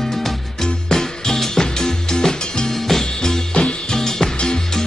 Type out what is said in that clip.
(no speech)